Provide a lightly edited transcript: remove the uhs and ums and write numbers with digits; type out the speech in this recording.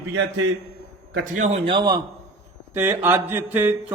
بیبیاں ایتھے اکٹھیاں ہوئیاں وا تے اج ایتھے۔